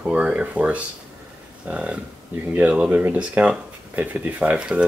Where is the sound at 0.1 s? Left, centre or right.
Centre.